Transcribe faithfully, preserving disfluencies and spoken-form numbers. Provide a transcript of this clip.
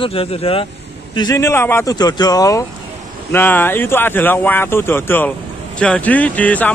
Saudara-saudara, disinilah Watu Dodol. Nah, itu adalah Watu Dodol. Jadi di